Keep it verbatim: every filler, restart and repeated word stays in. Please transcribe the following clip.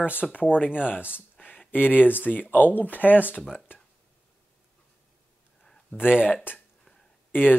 Supporting us. It is the Old Testament that is.